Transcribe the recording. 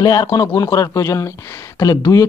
তাহলে আর কোনো গুণ করার প্রয়োজন নেই। তাহলে 2।